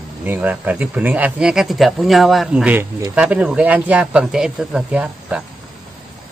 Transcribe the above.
Bening lah, berarti bening artinya kan tidak punya warna. Nggih. Tapi nek bukan anci abang, dia itu lagi abang.